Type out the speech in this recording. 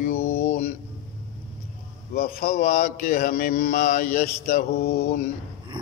وفواكه مما يشتهون۔